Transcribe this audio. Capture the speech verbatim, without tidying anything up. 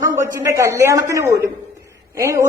കൊച്ചിന്റെ കല്യാണത്തിന് പോലും ഏ.